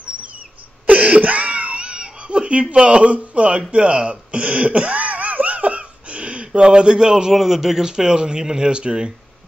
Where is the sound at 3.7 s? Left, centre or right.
Right.